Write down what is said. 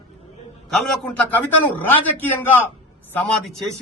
కల్వకుంట్ల కవితను రాజకీయంగా సమాధి చేసి.